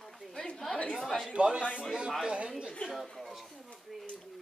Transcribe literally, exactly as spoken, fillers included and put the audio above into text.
Where's Buddy? Buddy's hiding Buddy behind snuck him to jerk off. Little baby.